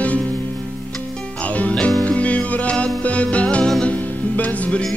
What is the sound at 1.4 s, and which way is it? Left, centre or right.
Music, left.